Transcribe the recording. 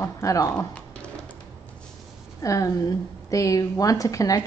at all. They want to connect